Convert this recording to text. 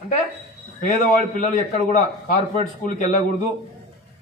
అంటే పేదవాడి పిల్లలు ఎక్కడ కూడా కార్పొరేట్ స్కూల్కి వెళ్ళకూడదు.